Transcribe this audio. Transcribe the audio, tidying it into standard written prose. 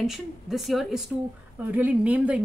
This year is to really name the